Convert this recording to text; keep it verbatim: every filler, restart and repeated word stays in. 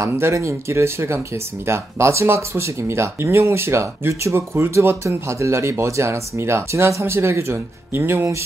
남다른 인기를 실감케 했습니다. 마지막 소식입니다. 임영웅씨가 유튜브 골드버튼 받을 날이 머지않았습니다. 지난 삼십 일 기준 임영웅